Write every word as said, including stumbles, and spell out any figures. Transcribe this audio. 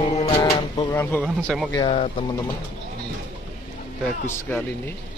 Turunan bokongan-bokongan semok ya teman-teman. Bagus sekali ini.